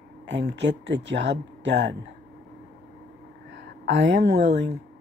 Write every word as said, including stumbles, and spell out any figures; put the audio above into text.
and get the job done. I am willing.